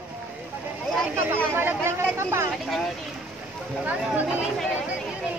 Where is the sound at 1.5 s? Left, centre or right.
Right.